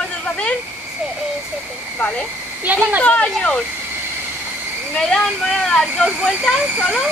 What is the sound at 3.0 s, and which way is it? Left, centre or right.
Speech, centre.